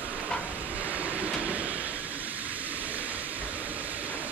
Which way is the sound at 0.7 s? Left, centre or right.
Right.